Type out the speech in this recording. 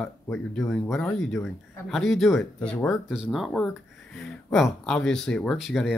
What you're doing. What are you doing? How do you do it? Does it work? Does it not work? Yeah. Well, obviously it works. You got to